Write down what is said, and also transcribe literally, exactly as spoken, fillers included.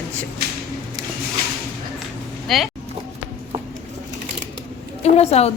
ഏ ഇവിടെ സൗദി.